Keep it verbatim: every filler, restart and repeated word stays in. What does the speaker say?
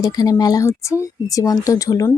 এখানে মেলা হচ্ছে, জীবন্ত ঝুলন।